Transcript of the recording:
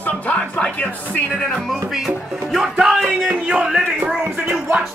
Sometimes like you've seen it in a movie. You're dying in your living rooms and you watch.